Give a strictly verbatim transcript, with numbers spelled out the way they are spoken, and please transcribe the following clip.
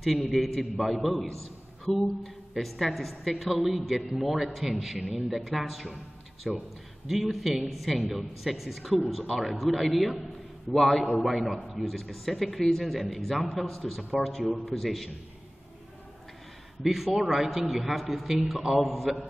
Intimidated by boys who statistically get more attention in the classroom. So, do you think single sex schools are a good idea? Why or why not? Use specific reasons and examples to support your position. Before writing, you have to think of.